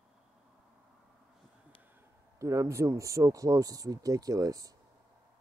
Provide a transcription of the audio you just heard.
Dude, I'm zoomed so close, it's ridiculous.